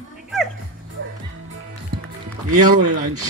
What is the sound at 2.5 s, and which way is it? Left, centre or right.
Speech, right.